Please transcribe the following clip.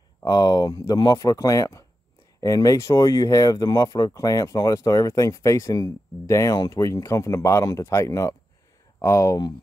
The muffler clamp, and make sure you have the muffler clamps and all that stuff, everything facing down to where you can come from the bottom to tighten up.